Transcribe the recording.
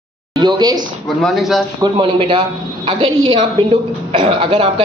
Yogesh, Good morning sir. Good morning बेटा। अगर ये आप विंडो, अगर आपका